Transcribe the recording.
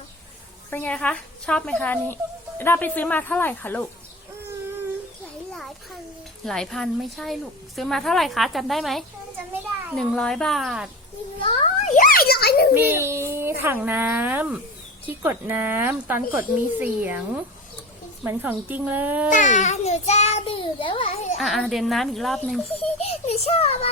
เป็นไงคะ ชอบไหมคะอันนี้ดาไปซื้อมาเท่าไหร่คะลูก หลายหลายพันเลย หลายพันไม่ใช่ลูก ซื้อมาเท่าไหร่คะจำได้ไหม มันจะไม่ได้ 100 บาท 100 100 มีถังน้ำที่กดน้ำตอนกดมีเสียง เหมือนของจริงเลย ตาหนูจะดื่มแล้วอ่ะ อ่ะเดื่มน้ำอีกรอบนึง หนูชอบอ่ะ